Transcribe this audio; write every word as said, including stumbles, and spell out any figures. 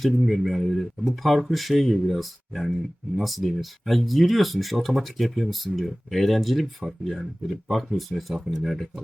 Bilmiyorum yani öyle. Bu parkur şey gibi biraz. Yani nasıl denir? Yani yürüyorsun işte, otomatik yapıyor musun gibi. Eğlenceli bir parkur yani. Böyle bakmıyorsun etrafına nerede kaldı.